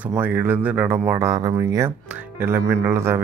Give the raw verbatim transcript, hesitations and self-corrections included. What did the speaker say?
எழுந்து நடமாட ஆரம்பிங்க. எல்லாமே நல்லதாகவே.